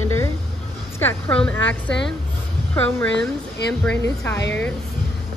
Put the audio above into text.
It's got chrome accents, chrome rims, and brand new tires.